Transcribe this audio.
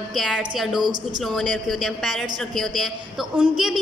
Cats या dogs कुछ लोगों ने रखे होते हैं, पैरट्स रखे होते हैं, तो उनके भी।